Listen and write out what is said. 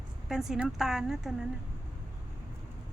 เป็นสีน้ำตาลนะตัวนั้นนะ